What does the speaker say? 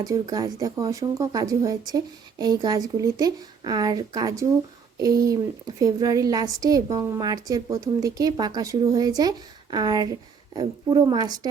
কাজুর গাছ দেখো, অসংখ্য কাজু হয়েছে এই গাছগুলিতে। আর কাজু এই ফেব্রুয়ারির লাস্টে এবং মার্চের প্রথম দিকে পাকা শুরু হয়ে যায়। আর পুরো মাসটা।